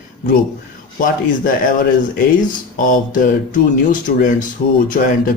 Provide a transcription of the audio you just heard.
group. What is the average age of the two new students who joined the